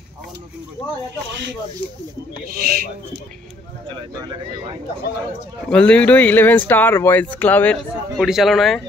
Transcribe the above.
Gholdigrui 11 star boys ক্লাবের পরিচালনায়।